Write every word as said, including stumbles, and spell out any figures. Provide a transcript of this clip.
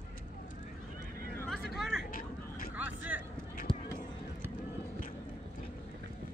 Cross the corner. Cross it.